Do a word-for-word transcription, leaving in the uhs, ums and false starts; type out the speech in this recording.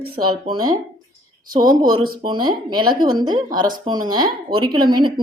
கால் spoon, சோம்பு ஒரு spoon, மிளகு வந்து அரை ஸ்பூனுங்க. ஒரு கிலோ மீனுக்கு.